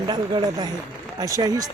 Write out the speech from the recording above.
गडत आहे. अशाही.